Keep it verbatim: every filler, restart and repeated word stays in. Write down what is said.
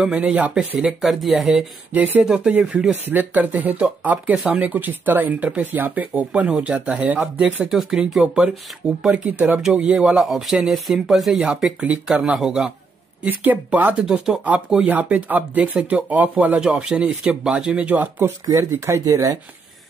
मैंने यहाँ पे सिलेक्ट कर दिया है। जैसे दोस्तों ये वीडियो सिलेक्ट करते हैं तो आपके सामने कुछ इस तरह इंटरफेस यहाँ पे ओपन हो जाता है। आप देख सकते हो स्क्रीन के ऊपर ऊपर की तरफ जो ये वाला ऑप्शन है, सिंपल से यहाँ पे क्लिक करना होगा। इसके बाद दोस्तों आपको यहाँ पे आप देख सकते हो ऑफ वाला जो ऑप्शन है, इसके बाजू में जो आपको स्क्वायर दिखाई दे रहा है।